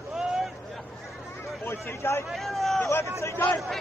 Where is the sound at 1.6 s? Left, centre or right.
Left.